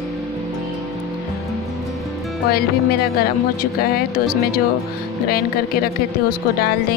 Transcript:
Oil भी मेरा गर्म हो चुका है, तो इसमें जो ग्राइंड करके रखे थे उसको डाल देंगे।